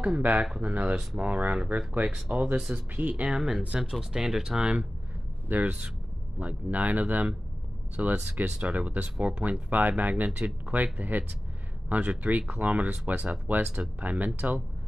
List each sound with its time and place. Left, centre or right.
0.2 s speech: right
2.3 s speech: centre
2.7 s speech: right
3.9 s speech: centre
5.5 s speech: right
8.5 s speech: right